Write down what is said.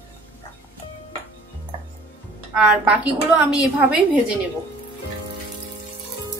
আর বাকিগুলো আমি এভাবেই ভেজে নেব।